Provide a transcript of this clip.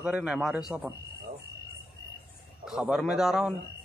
करे नहीं मारे अपन खबर में जा रहा हूँ।